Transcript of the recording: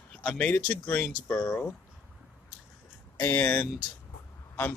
I made it to Greensboro, and I'm